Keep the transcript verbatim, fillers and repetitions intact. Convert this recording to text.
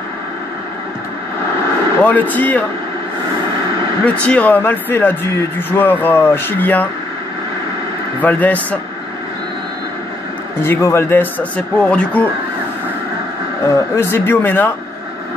Oh, le tir. Le tir mal fait là du, du joueur euh, chilien Valdés. Diego Valdés, c'est pour du coup euh, Eusebio Mena.